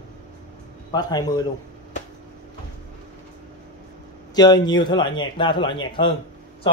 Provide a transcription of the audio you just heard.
Bass 20 luôn. Chơi nhiều thể loại nhạc, đa thể loại nhạc hơn.